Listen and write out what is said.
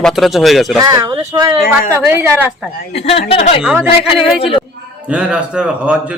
বাচ্চা টাচ্চা হয়ে গেছে রাস্তায়। হ্যাঁ, অনেক সময় বাচ্চা হয়ে যায় রাস্তায়, আমাদের এখানে হয়েছিল। হ্যাঁ, রাস্তা হওয়ার জন্য।